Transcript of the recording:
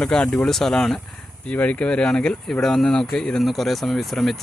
അടിപൊളി സ്ഥലമാണ്. ഈ വഴിക്ക് വരികയാണെങ്കിൽ ഇവിടെ വന്ന് നമുക്ക് ഇരുന്ന് കുറേ സമയം വിശ്രമിച്ച്.